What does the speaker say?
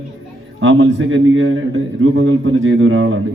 ആ മത്സ്യകന്യകയുടെ രൂപകൽപ്പന ചെയ്ത ഒരാളാണ്.